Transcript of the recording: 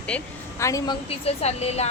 आणि मग तिचं चाललेलं.